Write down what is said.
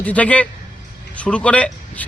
থেকে শুরু করে।